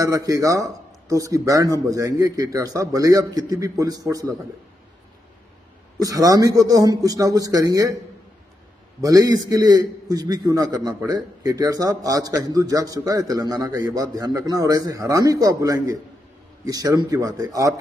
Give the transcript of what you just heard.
रखेगा तो उसकी बैंड हम बजाएंगे। केटीआर साहब, भले ही आप कितनी भी पुलिस फोर्स लगा ले, उस हरामी को तो हम कुछ ना कुछ करेंगे, भले ही इसके लिए कुछ भी क्यों ना करना पड़े। केटीआर साहब, आज का हिंदू जाग चुका है तेलंगाना का, ये बात ध्यान रखना। और ऐसे हरामी को आप बुलाएंगे, ये शर्म की बात है। आप।